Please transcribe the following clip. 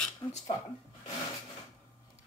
It's fun.